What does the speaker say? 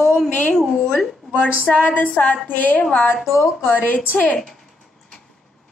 મેહુલ વરસાદ સાથે વાતો કરે છે.